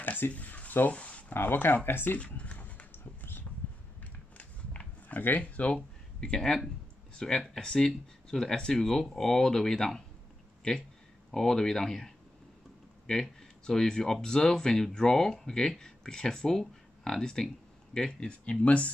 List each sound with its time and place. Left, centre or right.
0.0 s speech: left
1.3 s speech: left
2.1 s a sound: left
5.4 s speech: left
11.3 s speech: centre